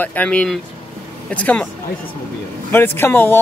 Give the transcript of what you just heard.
I mean, it's come ISIS mobile. But it's come a long.